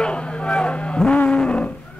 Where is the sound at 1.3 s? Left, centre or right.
Centre.